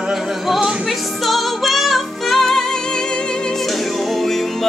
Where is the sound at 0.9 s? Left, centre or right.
Centre.